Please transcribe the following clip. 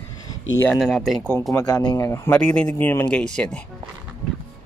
I-ano natin kung gumagana yung ano. Maririnig niyo naman guys yan eh.